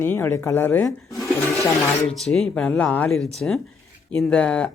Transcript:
அவருடைய கலரு ரெட்டிஷாக மாறிடுச்சு. இப்போ நல்லா ஆறிடுச்சு. இந்த.